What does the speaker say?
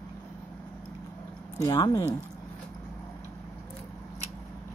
Yummy.